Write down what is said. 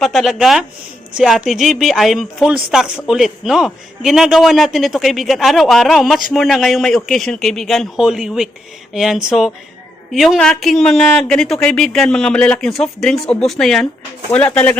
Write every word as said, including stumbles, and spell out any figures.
Pa talaga si Ate G B ay full stocks ulit, no? Ginagawa natin ito, kaibigan, araw-araw. Much more na ngayong may occasion, kaibigan, Holy Week. Ayan, so yung aking mga ganito, kaibigan, mga malalaking soft drinks, ubos na yan. Wala talaga.